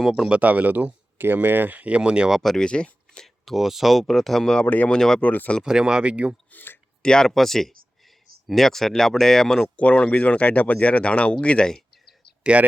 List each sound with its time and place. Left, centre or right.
0.1 s speech: centre
0.4 s speech: right
2.0 s speech: centre
2.3 s speech: centre
2.6 s speech: centre
3.2 s speech: centre
4.6 s speech: left
4.9 s speech: centre
5.2 s speech: left
5.6 s speech: centre
6.5 s speech: left
7.0 s speech: centre
9.7 s speech: left
12.4 s speech: right